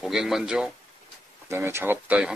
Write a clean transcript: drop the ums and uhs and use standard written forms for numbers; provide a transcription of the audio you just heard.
고객 만족, 그 다음에 작업 단위.